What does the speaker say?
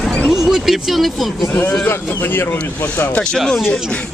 Ну, будет пенсионный фонд. Так, шановні,